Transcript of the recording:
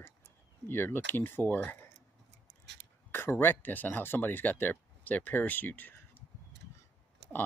You're looking for correctness on how somebody's got their parachute.